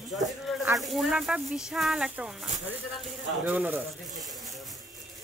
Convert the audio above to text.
আর ওড়নাটা বিশাল একটা ওড়না। এটা ওনারা।